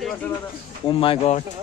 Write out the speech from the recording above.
Oh my God.